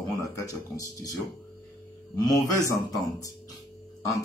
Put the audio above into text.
Yango na kati ya constitution, mauvaise entente.